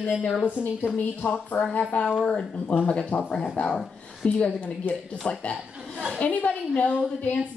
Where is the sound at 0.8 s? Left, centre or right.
Left.